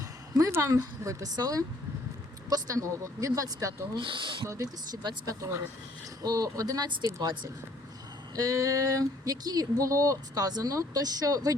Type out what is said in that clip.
Ми вам виписали постанову від 25.2025 року о 11:20, в якій було вказано, то, що ви.